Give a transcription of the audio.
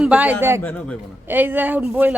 ভাই দেখ, এই যে এখন বইলা।